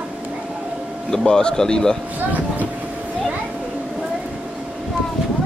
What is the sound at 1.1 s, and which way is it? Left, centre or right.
Speech, centre.